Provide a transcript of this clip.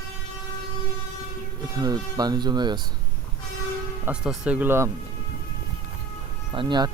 এখানে পানি জমে গেছে। আস্তে আস্তে এগুলা পানি।